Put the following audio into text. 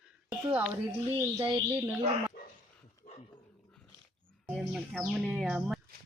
ಅವ್ರು ಇರಲಿ ಇಲ್ಲದೆ ಇರಲಿ, ನವಿಲು ಏನು ಮಾಡ್ತೀವಿ ಅಮ್ಮನೇ ಅಮ್ಮ.